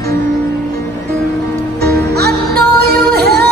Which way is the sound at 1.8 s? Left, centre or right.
Right.